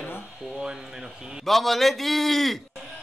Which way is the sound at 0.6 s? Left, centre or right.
Centre.